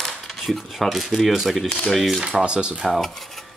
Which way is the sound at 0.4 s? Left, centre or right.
Centre.